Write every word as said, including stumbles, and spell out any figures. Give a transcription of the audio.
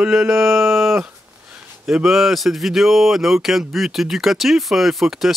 Oh là là. Eh ben, cette vidéo n'a aucun but éducatif, il faut que tu